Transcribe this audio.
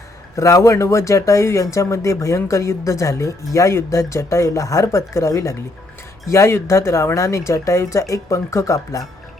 रावण व जटायू यांच्यामध्ये भयंकर युद्ध झाले. या युद्धात जटायूला हार पत्करावी लागली. या युद्धात रावणाने जटायूचा एक पंख कापला.